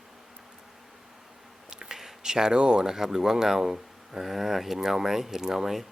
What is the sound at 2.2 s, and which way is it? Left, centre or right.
Speech, right.